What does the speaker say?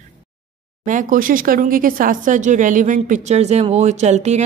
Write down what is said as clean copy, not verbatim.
मैं कोशिश करूँगी कि साथ साथ जो रेलिवेंट पिक्चर्स हैं वो चलती रहें।